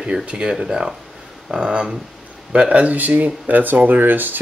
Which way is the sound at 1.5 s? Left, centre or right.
Right.